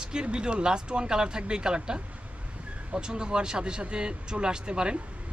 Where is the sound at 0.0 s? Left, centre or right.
Right.